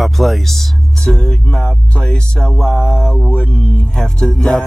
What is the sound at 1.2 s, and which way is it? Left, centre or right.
Music, centre.